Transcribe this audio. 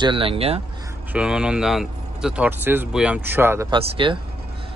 Mo'ljallangan. Shuni mana undan bitta tortsangiz, bu ham tushadi pastga.